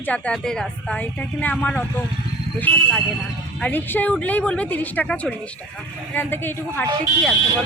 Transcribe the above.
যাতায়াতের রাস্তা, এটা এখানে আমার অত এসব লাগে না। আর রিক্সায় উঠলেই বলবে 30 টাকা 40 টাকা। এখান থেকে এইটুকু হাঁটতে কী আছে বলো?